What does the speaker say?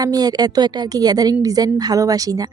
আমি এত একটা আর কি গ্যাদারিং ডিজাইন ভালোবাসি না।